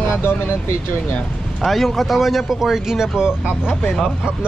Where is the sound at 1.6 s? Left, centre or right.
Centre.